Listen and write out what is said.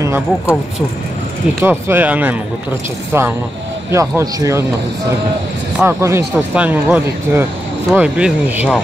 Na Bukovcu i to sve ja ne mogu trčati stalno. Ja hoću i odmah za sebe. A ako niste u stanju voditi svoj biznis, žao.